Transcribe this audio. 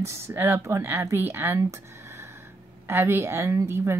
Set up on Abby and even.